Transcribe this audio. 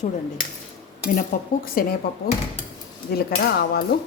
చూడండి, మినపప్పు, శనగపప్పు, జీలకర్ర, ఆవాలు.